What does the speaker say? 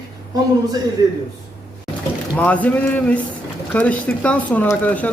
Hamurumuzu elde ediyoruz. Malzemelerimiz karıştıktan sonra arkadaşlar.